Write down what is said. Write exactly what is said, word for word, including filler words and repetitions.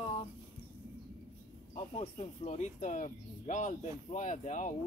A fost înflorită galben, ploaia de aur.